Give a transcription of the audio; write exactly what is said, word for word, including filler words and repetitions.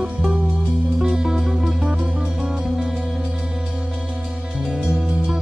(no speech)